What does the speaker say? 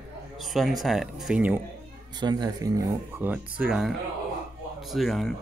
酸菜肥牛，酸菜肥牛和孜然。